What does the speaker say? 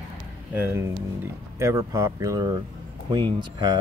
And the ever popular Queen's